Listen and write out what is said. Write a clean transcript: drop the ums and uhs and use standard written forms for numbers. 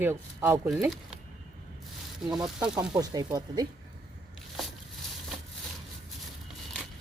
ఆకుల్ని ఇంకా మొత్తం కంపోస్ట్ అయిపోతుంది.